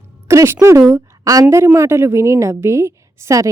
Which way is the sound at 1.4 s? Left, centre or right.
Right.